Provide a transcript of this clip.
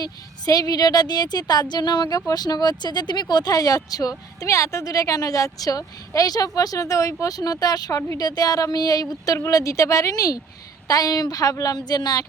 সেই ভিডিওটা দিয়েছি, তার জন্য আমাকে প্রশ্ন করছে যে তুমি কোথায় যাচ্ছ, তুমি এত দূরে কেন যাচ্ছ? এইসব প্রশ্ন তো, ওই প্রশ্ন তো আর শর্ট ভিডিওতে আর আমি এই উত্তরগুলো দিতে পারিনি। তাই আমি ভাবলাম যে না।